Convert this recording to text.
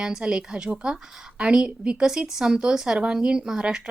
लेखाजोखा आणि विकसित समतोल सर्वांगीण महाराष्ट्र.